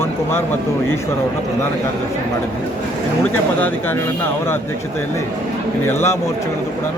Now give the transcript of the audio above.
ಮೋಹನ್ ಕುಮಾರ್ ಮತ್ತು ಈಶ್ವರ್ ಅವ್ರನ್ನ ಪ್ರಧಾನ ಕಾರ್ಯದರ್ಶಿ ಮಾಡಿದ್ವಿ. ಇನ್ನು ಉಳಿಕೆ ಪದಾಧಿಕಾರಿಗಳನ್ನು ಅವರ ಅಧ್ಯಕ್ಷತೆಯಲ್ಲಿ ಇನ್ನು ಎಲ್ಲ ಮೋರ್ಚೆಗಳದ್ದು ಕೂಡ.